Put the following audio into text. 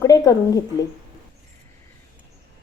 तुकडे करून घेतले.